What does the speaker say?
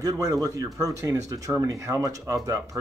A good way to look at your protein is determining how much of that